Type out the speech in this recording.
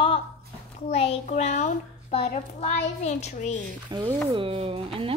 Playground, butterflies, and trees. Ooh, and then